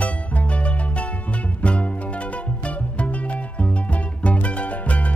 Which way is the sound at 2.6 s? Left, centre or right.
Left.